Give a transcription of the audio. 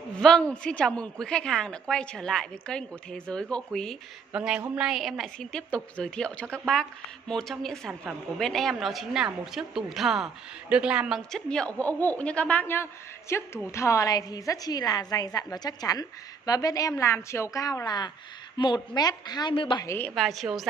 Vâng, xin chào mừng quý khách hàng đã quay trở lại với kênh của Thế giới Gỗ Quý. Và ngày hôm nay em lại xin tiếp tục giới thiệu cho các bác một trong những sản phẩm của bên em, đó chính là một chiếc tủ thờ được làm bằng chất liệu gỗ gụ như các bác nhá. Chiếc tủ thờ này thì rất chi là dày dặn và chắc chắn. Và bên em làm chiều cao là 1m27 và chiều dài.